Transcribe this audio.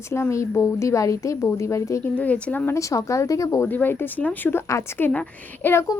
গেছিলাম এই বৌদি বাড়িতেই কিন্তু গেছিলাম, মানে সকাল থেকে বৌদি বাড়িতে ছিলাম, শুধু আজকে না, এরকম।